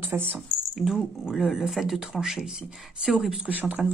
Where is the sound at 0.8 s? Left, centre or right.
Centre.